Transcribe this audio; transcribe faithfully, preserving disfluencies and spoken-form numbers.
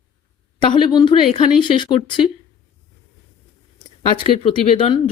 তাহলে বন্ধুরা, এখানেই শেষ করছি আজকের প্রতিবেদন।